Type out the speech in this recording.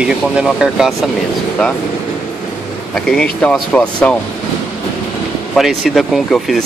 Quando é na carcaça mesmo, tá? Aqui a gente tem uma situação parecida com o que eu fiz.